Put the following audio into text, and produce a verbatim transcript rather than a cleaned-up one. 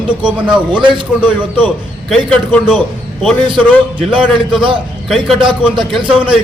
ಒಂದು ಕೋಮನ್ನ ಓಲೈಸಿಕೊಂಡು ಇವತ್ತು ಕೈ ಕಟ್ಕೊಂಡು ಪೊಲೀಸರು ಜಿಲ್ಲಾಡಳಿತದ ಕೈ ಕಟ್ಟಾಕುವಂಥ ಕೆಲಸವನ್ನು.